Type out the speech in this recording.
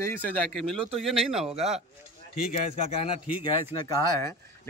से जाके मिलो, तो ये नहीं ना होगा। ठीक है, इसका कहना ठीक है, इसने कहा है।